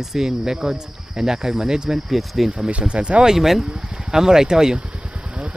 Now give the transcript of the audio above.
In Records and Archive Management, PhD Information Science. How are you, man? I'm alright. How are you?